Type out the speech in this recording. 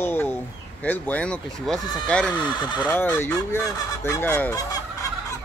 Es bueno que si vas a sacar en temporada de lluvia tengas.